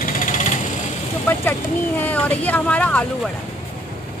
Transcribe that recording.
इसके ऊपर चटनी है और ये हमारा आलू वड़ा।